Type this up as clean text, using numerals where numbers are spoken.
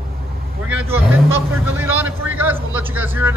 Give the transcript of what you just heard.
We're gonna do a mid muffler delete on it for you guys. We'll let you guys hear it.